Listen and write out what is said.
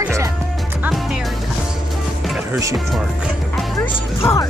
America. At Hershey Park. At Hershey Park.